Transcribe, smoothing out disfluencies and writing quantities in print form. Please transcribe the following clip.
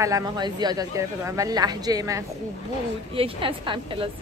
کلمه های زیاد یاد گرفته بودم و لهجه من خوب بود، یکی از همکلاسی.